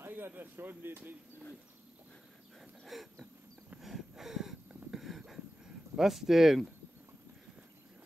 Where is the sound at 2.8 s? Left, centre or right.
Centre.